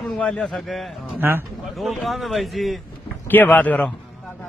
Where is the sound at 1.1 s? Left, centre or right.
Right.